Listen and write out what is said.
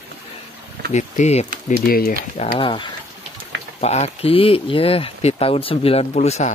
Nitip di dia ya. Ya. Pak Aki ya di tahun 91.